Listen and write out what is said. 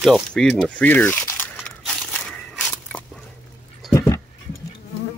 Still feeding the feeders.